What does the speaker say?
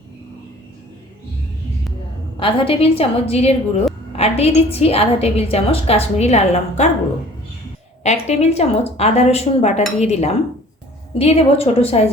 আধা টেবিল চামচ জিরের গুঁড়ো আর দিয়ে দিচ্ছি আধা টেবিল চামচ কাশ্মীরি লাল লঙ্কার গুঁড়ো। 1 টেবিল চামচ আদা রসুন বাটা দিয়ে দিলাম। দিয়ে দেবো ছোটো সাইজ।